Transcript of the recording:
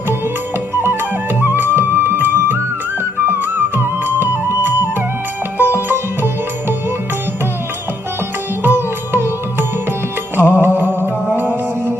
आकाश।